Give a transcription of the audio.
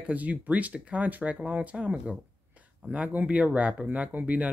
Because you breached the contract a long time ago. I'm not going to be a rapper. I'm not going to be none.